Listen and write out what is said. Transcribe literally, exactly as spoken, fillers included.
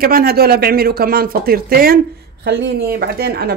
كمان هدول بيعملوا كمان فطيرتين، خليني بعدين أنا.